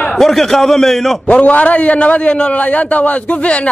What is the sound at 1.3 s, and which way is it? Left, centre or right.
A man's voice, left.